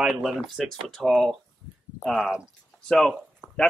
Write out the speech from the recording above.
11 6 foot tall. So that's